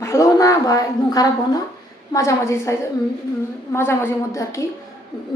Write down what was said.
ভালো না বা একদম খারাপও না, মাঝামাঝি সাইজ, মাঝামাঝির মধ্যে আর কি।